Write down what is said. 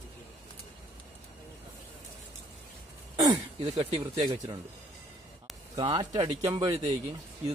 ഇത് കെട്ടി വൃത്തിയാക്കി വെച്ചിട്ടുണ്ട്. കാറ്റടിക്കുമ്പോഴത്തേക്ക് ഇത്.